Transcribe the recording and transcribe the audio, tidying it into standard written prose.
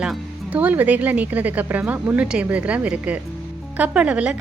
தோல் விதைகளை நீக்கினதுக்கு அப்புறமா 350 கிராம் இருக்குது. கப் அளவில்.